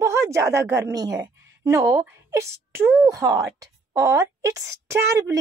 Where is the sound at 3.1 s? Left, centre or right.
Right.